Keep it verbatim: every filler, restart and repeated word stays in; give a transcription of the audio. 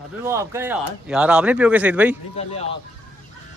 अबे वो आपका है यार। यार, आप नहीं पियोगे सईद भाई? नहीं, पहले आप।